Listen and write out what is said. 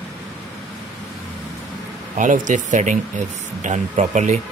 All of this setting is done properly.